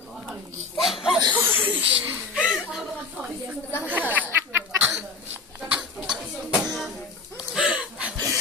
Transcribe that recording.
Does that hurt?